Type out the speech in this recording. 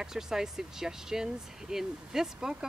Exercise suggestions in this book.